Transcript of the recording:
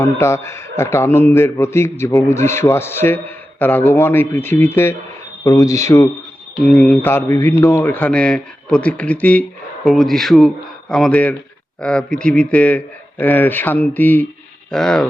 ঘন্টা একটা আনন্দের প্রতীক যে প্রভু যিশু আসছে, তার আগমন এই পৃথিবীতে। প্রভু যিশু তার বিভিন্ন এখানে প্রতিকৃতি। প্রভু যিশু আমাদের পৃথিবীতে শান্তি।